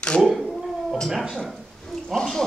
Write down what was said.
Åben, opmærksom, omsorgsfuld.